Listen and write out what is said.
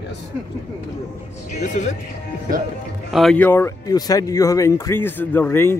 Yes. This is it. You said you have increased the range.